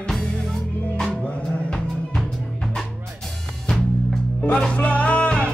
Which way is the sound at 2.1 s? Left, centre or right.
Centre.